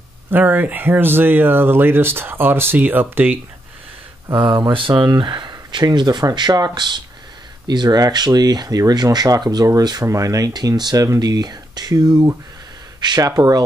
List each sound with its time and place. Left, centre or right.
0.3 s speech: right
4.6 s speech: right
10.0 s speech: right
10.8 s speech: right
13.0 s speech: right
13.4 s speech: right